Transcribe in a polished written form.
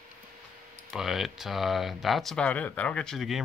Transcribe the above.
But that's about it. That'll get you the game.